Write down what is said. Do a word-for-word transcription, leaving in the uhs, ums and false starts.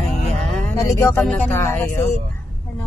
Ayan, nandito Naligaw kami na tayo. kanina kasi ano,